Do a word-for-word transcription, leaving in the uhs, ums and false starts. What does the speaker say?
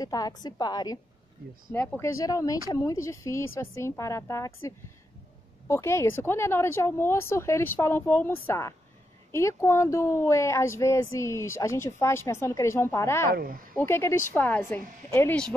Táxi pare. Isso. Né? Porque geralmente é muito difícil assim parar táxi. Porque é isso, quando é na hora de almoço, eles falam vou almoçar. E quando é, às vezes a gente faz pensando que eles vão parar, Parou. O que que eles fazem? Eles